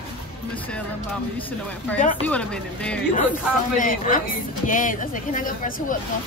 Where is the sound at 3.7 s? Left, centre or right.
Left.